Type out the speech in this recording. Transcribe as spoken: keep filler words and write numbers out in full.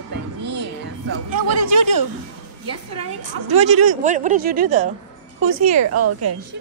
Yeah, so Yeah, what did you do? Yesterday, I What did you do? What, what did you do though? Who's here? Oh, okay.